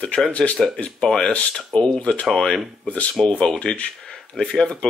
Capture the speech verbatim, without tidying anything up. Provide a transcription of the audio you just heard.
The transistor is biased all the time with a small voltage, and if you have a